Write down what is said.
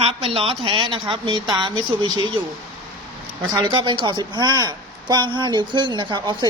ครับเป็นล้อแท้นะครับ มีตามิตซูบิชิอยู่ นะครับแล้วก็เป็นขอบ 15 กว้าง 5 นิ้วครึ่งนะครับออฟเซ็ต